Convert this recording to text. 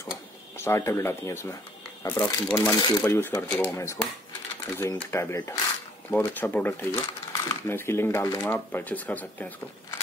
7 tablet आती हैं इसमें। अप्रॉक्स 1 मंथ के ऊपर यूज़ कर चुका हूँ मैं इसको। जिंक टैबलेट बहुत अच्छा प्रोडक्ट है ये। मैं इसकी लिंक डाल दूंगा, आप परचेस कर सकते हैं इसको।